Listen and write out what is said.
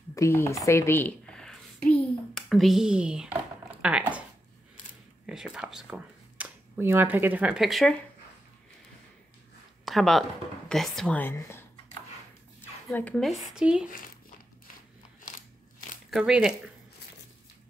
The. Say the. B. The. All right. Here's your popsicle. Well, you want to pick a different picture? How about this one? Like Misty. Go read it.